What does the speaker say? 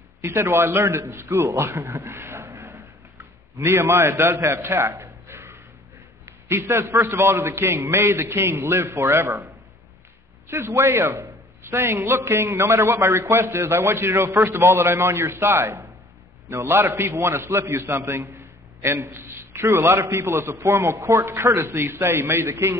He said, well, I learned it in school. Nehemiah does have tact. He says, first of all, to the king, may the king live forever. It's his way of saying, look, king, no matter what my request is, I want you to know, first of all, that I'm on your side. Now, a lot of people want to slip you something, and it's true, a lot of people as a formal court courtesy say, may the king